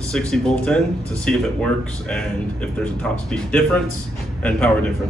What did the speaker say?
60 volt in to see if it works and if there's a top speed difference and power difference.